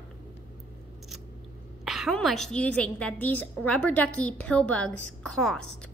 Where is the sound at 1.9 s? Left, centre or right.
Centre.